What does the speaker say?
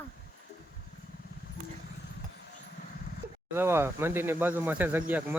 જવા મંદિરની બાજુમાં છે જગ્યા.